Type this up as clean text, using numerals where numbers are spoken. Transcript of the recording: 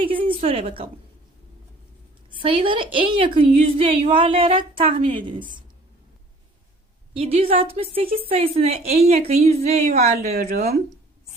8. Soruya bakalım. Sayıları en yakın yüzlüğe yuvarlayarak tahmin ediniz. 768 sayısını en yakın yüzlüğe yuvarlıyorum.